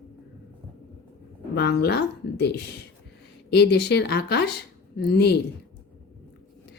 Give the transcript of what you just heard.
বাংলাদেশ। এই দেশের আকাশ নীল।